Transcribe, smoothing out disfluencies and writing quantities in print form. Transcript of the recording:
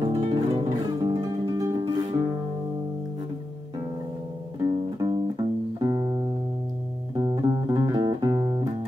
(no speech)